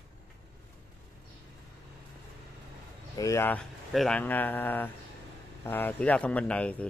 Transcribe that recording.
Thì cái thang chữ A thông minh này thì.